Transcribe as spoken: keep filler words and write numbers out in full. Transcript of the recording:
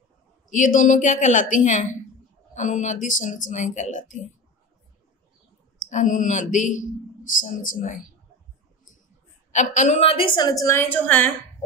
ये दोनों क्या कहलाती हैं? अनुनादी संरचनाएं कहलाती हैं, अनुनादी संरचनाएं। अब अनुनादी संरचनाएं जो हैं।